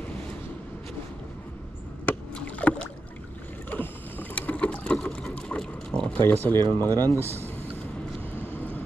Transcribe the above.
Oh, acá ya salieron más grandes.